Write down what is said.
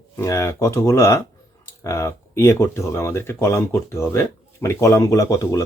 কতগুলা ইয়ে করতে হবে আমাদেরকে, কলাম করতে হবে, মানে কলামগুলা কতগুলো।